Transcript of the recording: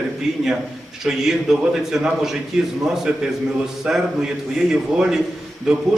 Терпіння, що їх доводиться нам у житті зносити з милосердної Твоєї волі, допущ.